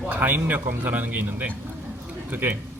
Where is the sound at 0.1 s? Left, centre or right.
Right.